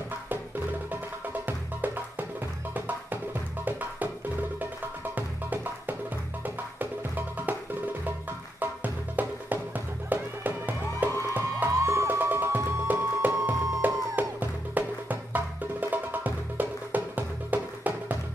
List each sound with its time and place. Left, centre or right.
1.4 s music: right
5.1 s music: right
8.5 s music: right
11.0 s music: right